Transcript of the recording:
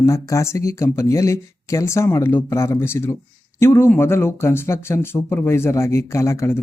ಖಾಸಗಿ ಕಂಪನಿಯಲ್ಲಿ ಕೆಲಸ ಮಾಡಲು ಪ್ರಾರಂಭಿಸಿದರು. ಇವರು ಮೊದಲು ಕನ್ಸ್ಟ್ರಕ್ಷನ್ ಸೂಪರ್ವೈಸರ್ ಆಗಿ ಕಾಲ ಕಳೆದರು.